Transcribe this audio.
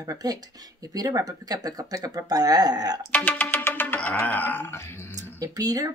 Picked. If Peter Piper pick up, pick up, pick up, pick up. If Peter